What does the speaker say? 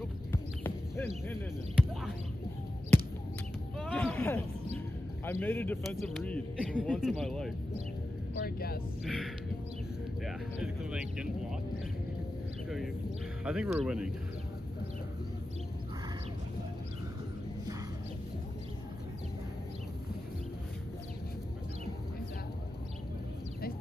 In, in, in, in. Yes! I made a defensive read for once in my life. Or a guess. Yeah. Is it because like didn't block? Go you. I think we're winning. Nice.